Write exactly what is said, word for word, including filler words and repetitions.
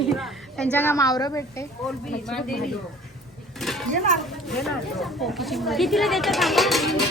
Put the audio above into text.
त्यांच्या का मावरं भेटते. कितीला देता सांगा?